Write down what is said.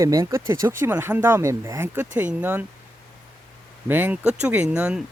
맨 끝에 적심을 한 다음에 맨 끝에 있는, 맨 끝쪽에 있는.